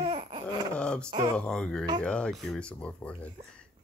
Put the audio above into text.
I'm still hungry. Give me some more forehead.